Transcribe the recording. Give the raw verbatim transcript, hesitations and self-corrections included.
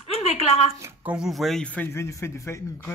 Une déclaration. Comme vous voyez, il fait, il vient de faire, de faire une grande